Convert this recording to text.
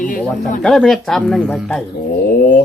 บ่ว่าซั่นก็เลยไปเฮ็ด31ไว้ใต้ โอ้